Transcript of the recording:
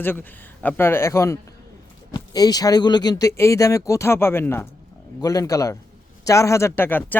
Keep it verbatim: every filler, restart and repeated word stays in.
আপনার এখন এই শাড়িগুলো কিন্তু এই দামে কোথাও পাবেন না। গোল্ডেন কালার চার হাজার টাকা।